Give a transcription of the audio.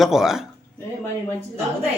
దొరకవా? మరి మంచిది. దొరుకుతాయి.